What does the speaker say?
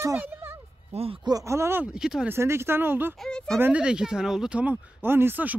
Oh, al al al. İki tane. Sende iki tane oldu. Evet, ha, bende de iki tane oldu. Tamam. Aa Nisa şu.